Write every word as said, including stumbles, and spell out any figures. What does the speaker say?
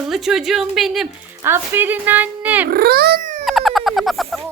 Akıllı çocuğum benim. Aferin annem. Run.